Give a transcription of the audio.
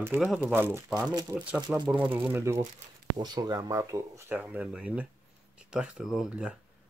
Δεν θα το βάλω πάνω, έτσι απλά μπορούμε να το δούμε λίγο πόσο γαμάτο φτιαγμένο είναι. Κοιτάξτε εδώ δουλειά.